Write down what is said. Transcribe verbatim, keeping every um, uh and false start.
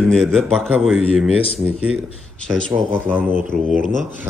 Боковой емес, мінекей, шай ішіп, ауқатланып отыру орны.